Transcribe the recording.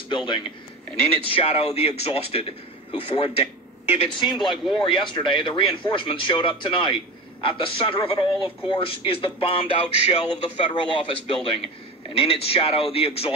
Building, and in its shadow, the exhausted, who for a day. If it seemed like war yesterday, the reinforcements showed up tonight. At the center of it all, of course, is the bombed-out shell of the federal office building, and in its shadow, the exhausted.